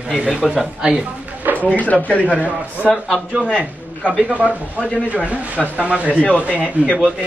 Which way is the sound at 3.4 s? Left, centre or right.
Left.